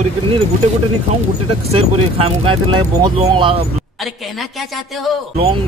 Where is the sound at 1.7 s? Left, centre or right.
Right.